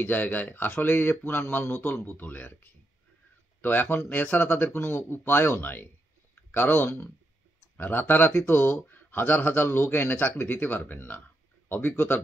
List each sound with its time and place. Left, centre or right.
0.0 s speech: left
2.0 s speech: left
3.6 s speech: left
8.3 s speech: left
8.8 s speech: left